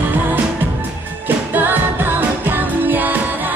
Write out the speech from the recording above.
Que todo cambiará.